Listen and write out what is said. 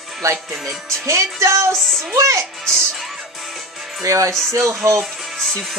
Like the Nintendo Switch! Where I still hope Super